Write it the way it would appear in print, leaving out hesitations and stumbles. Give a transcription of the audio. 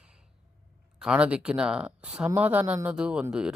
ಕಾಣೋದಕ್ಕಿಂತ ಸಮಾಧಾನ ಅನ್ನೋದು ಒಂದು.